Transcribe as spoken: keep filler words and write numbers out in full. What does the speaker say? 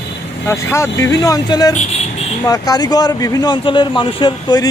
আহ, স্বাদ বিভিন্ন অঞ্চলের উম, কারিগর, বিভিন্ন অঞ্চলের মানুষের তৈরি।